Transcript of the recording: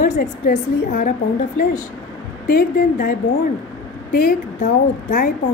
Words expressly are a pound of flesh. Take then thy bond, take thou thy pound.